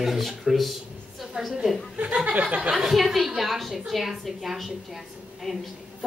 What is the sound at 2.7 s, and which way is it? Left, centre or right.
A woman's voice, centre.